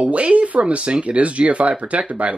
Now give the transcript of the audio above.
Away from the sink, it is GFI protected, by the